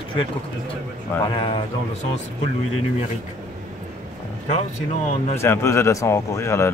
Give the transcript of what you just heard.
Virtuel cockpit. Voilà, dans le sens كله il est numérique. Sinon C'est un peu زاد sans recourir à la.